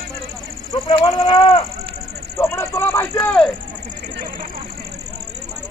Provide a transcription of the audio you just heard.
चोपडे, वळ जरा. चोपडे, तुला माहितीये.